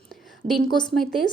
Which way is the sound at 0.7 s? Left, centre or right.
Centre.